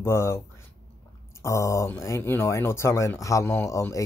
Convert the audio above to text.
But ain't, you know, ain't no telling how long